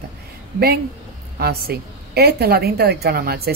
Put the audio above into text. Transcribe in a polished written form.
¿Ven? Así. Esta es la tinta del calamar. Se